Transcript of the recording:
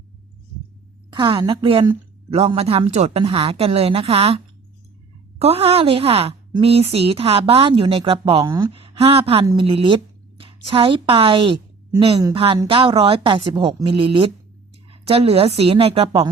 ค่ะนักเรียนลองมาทำโจทย์ปัญหากันเลยนะคะ ข้อ 5 เลยค่ะ มีสีทาบ้านอยู่ในกระป๋อง 5,000 มิลลิลิตร ใช้ไป 1,986 มิลลิลิตร จะเหลือสีในกระป๋อง